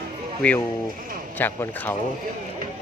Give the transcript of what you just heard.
วิวจากบนเขา